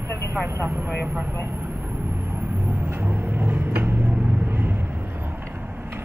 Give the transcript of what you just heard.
75 South Arroyo Parkway.